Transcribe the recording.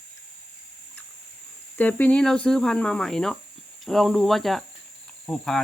แต่ปีนี้เราซื้อพันธุ์มาใหม่เนาะลองดูว่าจะ ภูพาน